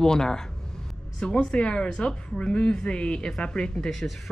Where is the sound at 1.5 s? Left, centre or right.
Left.